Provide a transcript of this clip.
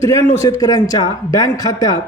93 शेतकऱ्यांच्या बँक खात्यात.